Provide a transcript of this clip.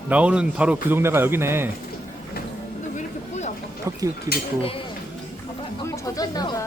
나오는 바로 그 동네가 여기네. 근데 왜 이렇게 뿌여? 터키 흑기도 있고. 물 젖었나 봐.